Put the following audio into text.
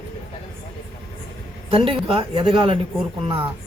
తండ్రిగా ఎదగాలని కోరుకున్న.